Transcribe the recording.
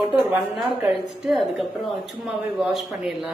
போட்டு ஒரு 1 hour கழிச்சுட்டு அதுக்கப்புறம் சும்மாவே வாஷ் பண்ணிடலாம்.